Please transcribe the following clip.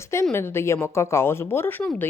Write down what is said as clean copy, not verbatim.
Ми додаємо какао з борошном до.